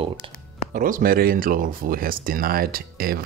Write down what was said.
Rosemary Ndlovu has denied every.